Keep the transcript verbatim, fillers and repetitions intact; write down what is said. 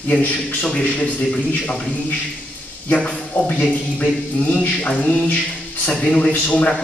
Jenž k sobě šli vzdy blíž a blíž, jak v objetí by níž a níž se vinuli v soumraku.